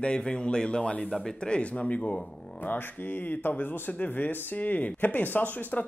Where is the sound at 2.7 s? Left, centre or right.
Left.